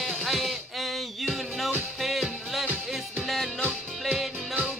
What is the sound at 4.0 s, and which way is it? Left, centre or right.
Music, centre.